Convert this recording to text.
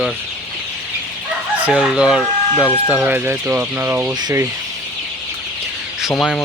Sell দেওয়ার ব্যবস্থা হয়ে যায়। তো আপনারা অবশ্যই সময় মতো।